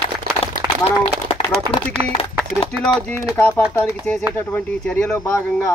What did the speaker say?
మనం ప్రకృతికి సృష్టిలో జీవిని కాపాడటానికి చేసేటటువంటి ఈ చర్యలో భాగంగా.